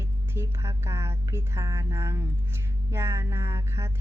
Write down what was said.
piṭṭhibhāgasmiddhānaṃ ñāṇāgadena